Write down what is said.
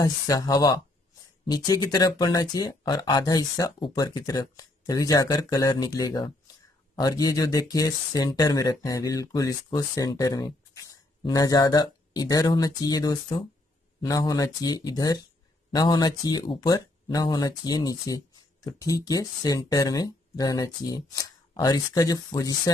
हिस्सा हवा नीचे की तरफ पड़ना चाहिए और आधा हिस्सा ऊपर की तरफ, तभी जाकर कलर निकलेगा। और ये जो देखिए सेंटर में रखना है, बिल्कुल इसको सेंटर में, न ज़्यादा इधर होना चाहिए दोस्तों, ना होना चाहिए इधर, ना होना चाहिए ऊपर, ना होना चाहिए नीचे, तो ठीक है सेंटर में रहना चाहिए। और इसका जो पोजीशन।